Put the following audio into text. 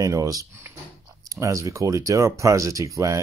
As we call it, they are parasitic.